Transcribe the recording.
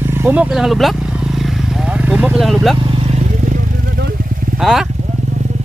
Humok ilang hollow block? Humok ilang hollow block? Ha?